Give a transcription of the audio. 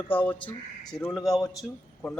కావచ్చు, చెరువులు కావచ్చు, కొండ.